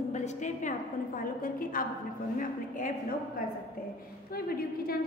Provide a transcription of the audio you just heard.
Simple step है, आपको उन्हें फॉलो करके आप अपने फ़ोन में अपने ऐप लॉक कर सकते हैं। तो ये वीडियो की जानकारी।